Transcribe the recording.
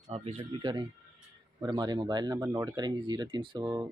आप विज़िट भी करें और हमारे mobile number note करें जी, 0300।